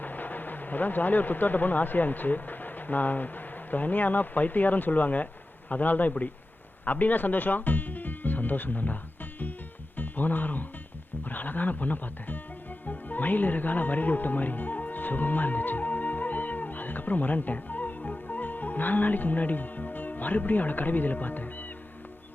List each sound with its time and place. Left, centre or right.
0.0 s speech: left
10.0 s speech: left
12.8 s music: left